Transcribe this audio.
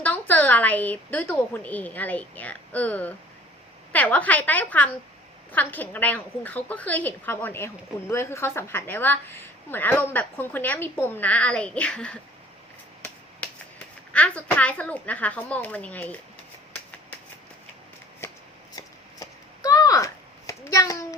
ต้องเจออะไรด้วยตัวคุณเองอะไรอย่างเงี้ย เออ แต่ว่าภายใต้ความแข็งแรงของคุณเขาก็เคยเห็นความอ่อนแอของคุณด้วย คือเขาสัมผัสได้ว่าเหมือนอารมณ์แบบคนคนนี้มีปมนะอะไรอย่างเงี้ย อ่ะสุดท้ายสรุปนะคะ เขามองมันยังไง ก็ ยัง